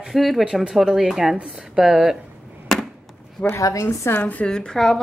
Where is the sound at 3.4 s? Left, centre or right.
Left.